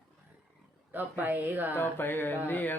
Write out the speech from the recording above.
ต่อไปก็ ต่อไปก็นี่